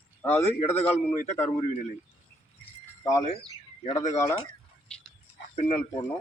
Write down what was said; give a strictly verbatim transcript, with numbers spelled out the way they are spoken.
அதாவது இடது கால் முன் வைத்த கருவுருவி நிலை. கால் இடது காலை பின்னல் போடணும்.